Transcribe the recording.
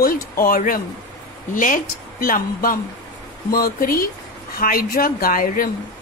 Gold aurum, lead plumbum, mercury hydrargyrum.